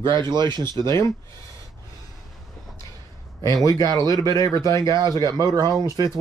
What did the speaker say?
Congratulations to them. And we've got a little bit of everything, guys. We got motorhomes, fifth